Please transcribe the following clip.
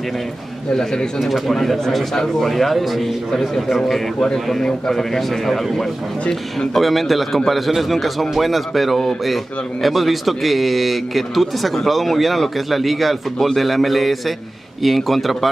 De la selección de Guatemala, ¿sabes algo? Cualidades y sabes que creo que jugar el torneo puede venirse algo bueno. Sí. Obviamente las comparaciones nunca son buenas, pero hemos visto que tú te has acoplado muy bien a lo que es la liga, al fútbol de la MLS, y en contraparte.